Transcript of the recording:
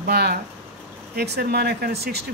বা এক্সের মান এখানে 60।